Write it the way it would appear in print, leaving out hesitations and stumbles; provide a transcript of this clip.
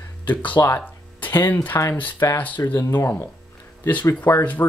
to clot 10 times faster than normal. This requires